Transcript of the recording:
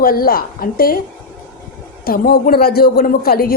వల్ల, అంటే తమోగుణ రజోగుణము కలిగి.